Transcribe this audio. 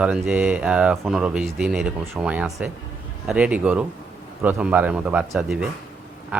ধরেন যে 15-20 দিন এরকম সময় আছে। রেডি গরু, প্রথমবারের মতো বাচ্চা দিবে।